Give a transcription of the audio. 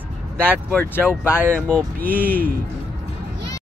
That's where Joe Biden will be.